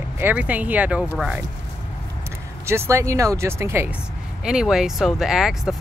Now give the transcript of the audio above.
Everything he had to override. Just letting you know, just in case. Anyway, so the axe, the